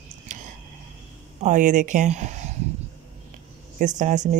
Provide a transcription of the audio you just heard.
और ये देखें किस तरह से।